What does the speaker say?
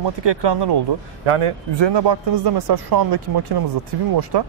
Otomatik ekranlar oldu. Yani üzerine baktığınızda mesela şu andaki makinamızda Twin Wash'ta.